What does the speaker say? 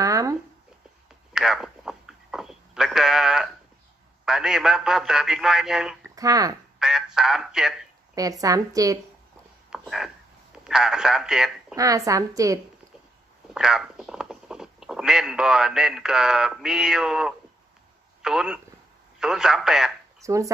3 ครับ แล้วก็บาดนี้มาเพิ่มเติมอีกหน่อยหนึ่ง ค่ะ 837 837 537 537 ครับ เน้นบ่ เน้นก็มีอยู่ 038